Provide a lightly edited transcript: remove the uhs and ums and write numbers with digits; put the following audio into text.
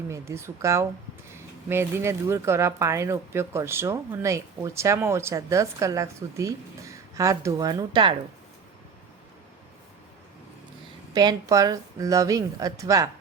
મહેંદી સુકાવો. મહેંદીને દૂર કરવા પાણીનો ઉપયોગ કરશો નહીં. ઓછામાં ઓછા 10 કલાક સુધી હાથ ધોવાનું ટાળો. પેન્ટ પર લવિંગ અથવા